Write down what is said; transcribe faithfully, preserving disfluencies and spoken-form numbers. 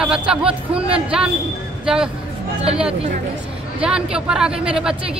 बच्चा बहुत खून में जान चल जाती है, जान के ऊपर आ गई मेरे बच्चे की।